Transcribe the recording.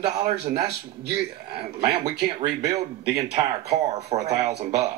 And that's you, ma'am, we can't rebuild the entire car for $1,000.